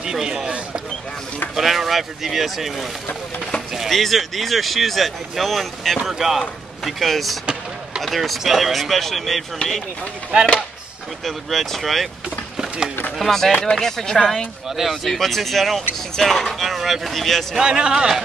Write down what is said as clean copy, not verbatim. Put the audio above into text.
DVS. But I don't ride for DVS anymore. These are shoes that no one ever got because they were specially made for me. With the red stripe. Dude, come on, man. Do I get for trying? But since I don't ride for DVS anymore. I know.